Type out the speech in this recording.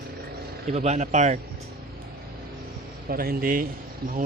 Ibaba na part para hindi mahulog.